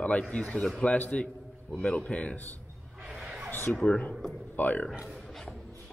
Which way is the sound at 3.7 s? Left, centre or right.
Left.